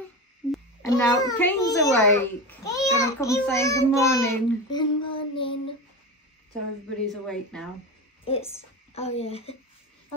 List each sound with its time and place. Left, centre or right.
0.8 s a child's voice: centre
7.1 s a woman's voice: centre
8.3 s a woman's voice: centre